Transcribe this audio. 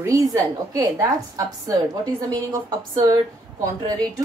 Reason. Okay, that's absurd. What is the meaning of absurd? Contrary to.